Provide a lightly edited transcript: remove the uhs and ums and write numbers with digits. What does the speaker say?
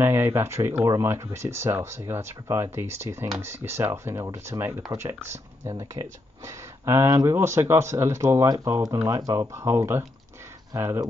AA battery or a microbit itself, so you'll have to provide these two things yourself in order to make the projects in the kit. And we've also got a little light bulb and light bulb holder that